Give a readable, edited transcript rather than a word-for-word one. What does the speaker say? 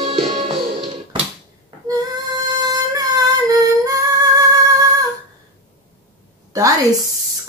Na, na, na, na. That is